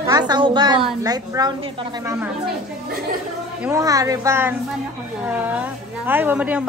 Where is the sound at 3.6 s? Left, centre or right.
Centre.